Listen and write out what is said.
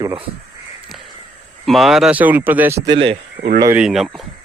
മഹാരാഷ്ട്ര ഉൾപ്രദേശത്തിലെ ഉള്ള ഒരു ഇനം.